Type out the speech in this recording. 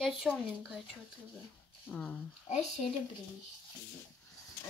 Я темненькая что-то. Я серебристый.